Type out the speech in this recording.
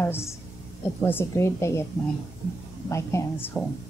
It was a great day at my parents' home.